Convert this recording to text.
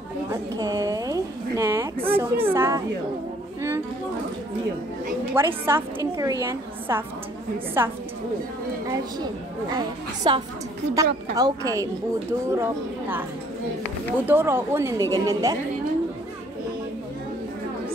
Okay, next, somsa. What is soft in Korean? Soft. Soft. Soft. 부드럽다. Okay, 부드럽다. 부드러운 되겠는데?